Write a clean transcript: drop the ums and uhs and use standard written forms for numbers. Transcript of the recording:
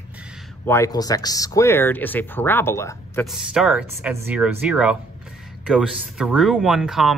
Y equals x squared is a parabola that starts at 0, 0, goes through 1,